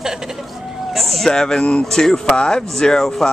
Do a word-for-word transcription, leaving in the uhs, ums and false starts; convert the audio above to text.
Seven two five zero five.